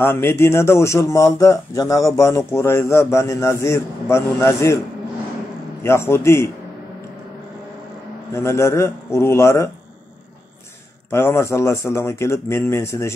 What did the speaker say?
А Мединада ошол маалда жанагы Бану Курайза, Бани Назир, Бану Назир яхуди немелери, уруулары пайгамбар саллаллаху алейхи вассаламга келип, менменсинешип.